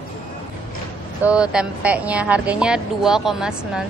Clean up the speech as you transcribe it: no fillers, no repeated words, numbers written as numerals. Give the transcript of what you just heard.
Tuh tempenya harganya 2,99.